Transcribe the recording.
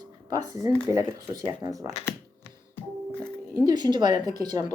Bax, sizin belə bir xüsusiyyətiniz var. İndi üçüncü varianta keçirəm.